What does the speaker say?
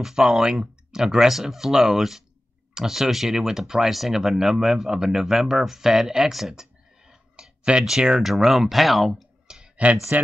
Following aggressive flows associated with the pricing of a November Fed exit. Fed Chair Jerome Powell had said